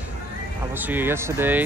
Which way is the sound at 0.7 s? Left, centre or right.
Centre.